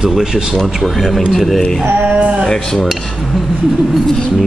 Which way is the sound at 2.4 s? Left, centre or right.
Centre.